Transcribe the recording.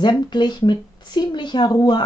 Sämtlich mit ziemlicher Ruhe.